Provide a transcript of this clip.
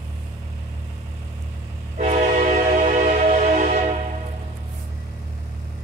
(no speech)